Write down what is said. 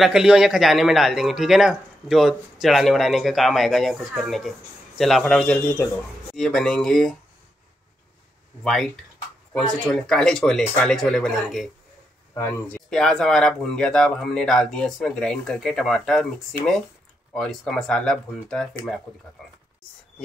रख लियो या खजाने में डाल देंगे, ठीक है ना, जो चढ़ाने बढ़ाने का काम आएगा या कुछ करने के। चला फटाफट जल्दी चलो। ये बनेंगे वाइट, कौन से छोले? काले छोले, काले छोले बनेंगे। हाँ जी। प्याज हमारा भून गया था, अब हमने डाल दिया इसमें ग्राइंड करके टमाटर मिक्सी में, और इसका मसाला भूनता है, फिर मैं आपको दिखाता हूँ।